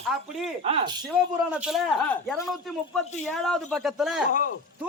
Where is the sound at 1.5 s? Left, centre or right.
Centre.